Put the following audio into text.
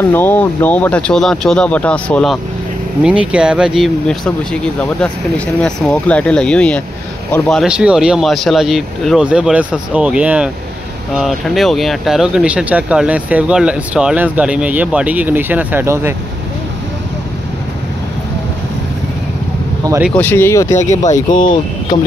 9 9/14, 14/16 mini cab है जी Mitsubishi की, ज़बरदस्त कंडीशन में, स्मोक लाइटें लगी हुई हैं और बारिश भी हो रही है माशाल्लाह जी। रोज़े बड़े हो गए हैं, ठंडे हो गए हैं। टायरों की कंडीशन चेक कर लें, safe guard install है इस गाड़ी में। ये बॉडी की कंडीशन है साइडों से। हमारी कोशिश यही होती है कि भाई को।